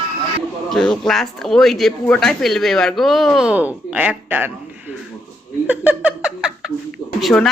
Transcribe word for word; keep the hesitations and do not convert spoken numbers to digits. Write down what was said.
Class ওই যে পুরোটাই ফেলবে এবার গো, এক টান। সোনা।